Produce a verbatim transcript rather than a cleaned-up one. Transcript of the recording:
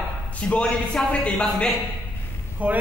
希望に満ち溢れていますね。これ。